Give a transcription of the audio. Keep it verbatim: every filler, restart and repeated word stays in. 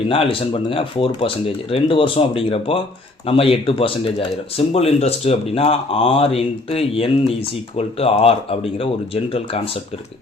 அப்படின்னா லிசன் பண்ணுங்கள், four percentage. ரெண்டு வருஷம் அப்படிங்கிறப்போ நம்ம எட்டு பர்சன்டேஜ் ஆயிரும். சிம்பிள் இன்ட்ரெஸ்ட்டு அப்படின்னா R into N is equal to R அப்படிங்கிற ஒரு ஜென்ரல் கான்செப்ட் இருக்குது.